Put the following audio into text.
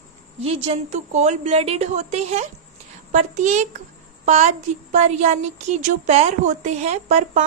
ये जंतु cold blooded होते हैं। प्रत्येक पाद पर यानी कि जो पैर होते हैं पर।